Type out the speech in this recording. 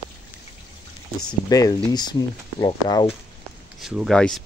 Esse belíssimo local, esse lugar.